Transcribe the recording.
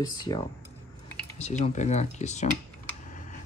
Especial. Vocês vão pegar aqui assim, ó.